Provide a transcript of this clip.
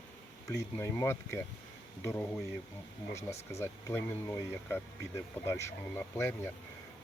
Плідної матки, дорогої, можна сказати, племінної, яка піде в подальшому на плем'я.